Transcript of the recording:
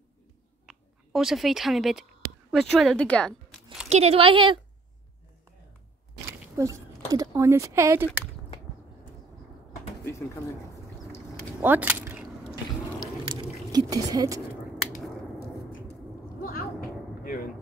Also, free tiny bit. Let's try it again. Get it right here. Let's get it on his head. Ethan, come here. What? Get this head. You're in.